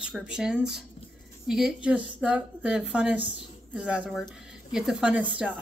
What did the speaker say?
Subscriptions. You get just the funnest, is that the word? You get the funnest stuff.